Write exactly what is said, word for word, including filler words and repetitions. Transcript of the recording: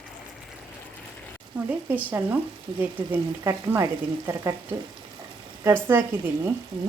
ನೋಡಿ, ಫಿಶನ್ನು ಹೀಗೆ ಇಟ್ಟಿದ್ದೀನಿ, ಕಟ್ ಮಾಡಿದ್ದೀನಿ, ಈ ಥರ ಕಟ್ ಕಟ್ಸಾಕಿದ್ದೀನಿ. ಇನ್ನು.